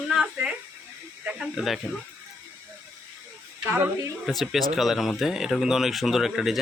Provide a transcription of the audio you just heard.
দেখেন, এটা হচ্ছে পেস্ট কালারের মধ্যে, এটা কিন্তু অনেক সুন্দর একটা ডিজাইন।